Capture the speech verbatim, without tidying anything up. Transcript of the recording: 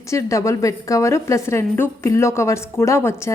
Double bed cover plus రెండు pillow covers కూడా వచ్చాయి.